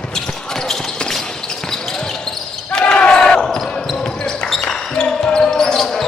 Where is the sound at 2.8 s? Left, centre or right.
Left; by 3.9 s centre.